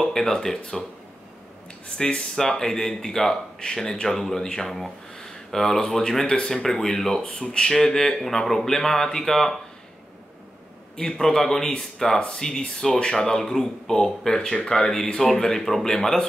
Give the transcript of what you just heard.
E dal terzo. Stessa e identica sceneggiatura, diciamo. Lo svolgimento è sempre quello. Succede una problematica, il protagonista si dissocia dal gruppo per cercare di risolvere il problema da